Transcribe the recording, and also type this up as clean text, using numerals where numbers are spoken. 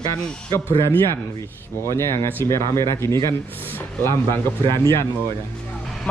Kan keberanian, wih, pokoknya yang ngasih merah-merah gini kan lambang keberanian pokoknya.